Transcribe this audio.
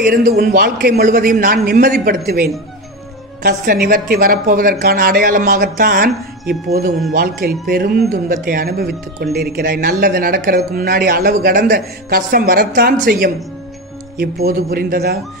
இருந்து உன் வாழ்க்கை முழுவதையும் நான் நிம்மதிப்படுத்துவேன். கஷ்ட நிவர்த்தி வரப்போவதற்கான அடையாளமாகத்தான் இப்போது உன் வாழ்க்கையில் பெரும் துன்பத்தை அனுபவித்துக் கொண்டிருக்கிறாய். நல்லது நடக்கிறதுக்கு முன்னாடி அளவு கடந்த கஷ்டம் வரத்தான் செய்யும். இப்போது புரிந்ததா?